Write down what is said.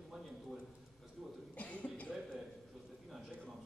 Aģentūra, kas ļoti rūpīgi vērtē šos te finanšu ekonomiskos.